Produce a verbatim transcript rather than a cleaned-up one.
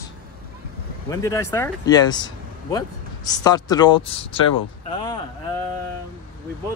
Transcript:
When did I start? Yes. What? Start the road travel. Ah, um, we bought.